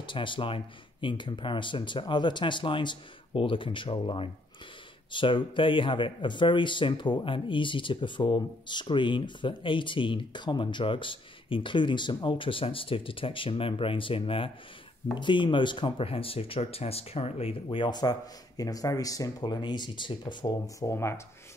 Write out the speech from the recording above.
Test line in comparison to other test lines or the control line. So there you have it, a very simple and easy to perform screen for 18 common drugs, including some ultrasensitive detection membranes in there. The most comprehensive drug test currently that we offer in a very simple and easy to perform format.